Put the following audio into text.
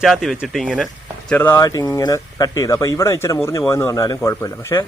പിച്ചാത്തി വെച്ചിട്ട് ഇങ്ങനെ ചെറുതായിട്ട് ഇങ്ങനെ കട്ട് ചെയ്ത്, അപ്പോൾ ഇവിടെ ഇച്ചിരി മുറിഞ്ഞു പോയെന്ന് പറഞ്ഞാലും കുഴപ്പമില്ല. പക്ഷേ